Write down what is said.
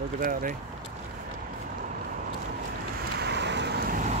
Look at that, eh?